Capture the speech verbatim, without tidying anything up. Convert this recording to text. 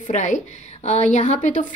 Fry. यहाँ पे तो।